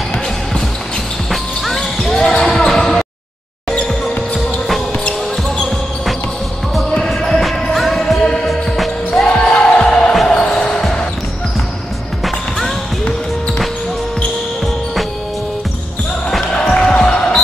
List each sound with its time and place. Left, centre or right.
1.3 s music: centre
1.8 s basketball bounce: centre
3.7 s basketball bounce: left
7.1 s basketball bounce: centre
8.5 s music: centre
9.1 s basketball bounce: centre
16.5 s basketball bounce: centre